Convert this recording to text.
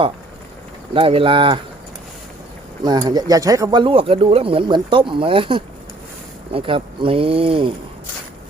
ได้เวลา นะอย่าใช้คำว่าลวกก็ดูแล้วเหมือนต้มนะ ครับนี่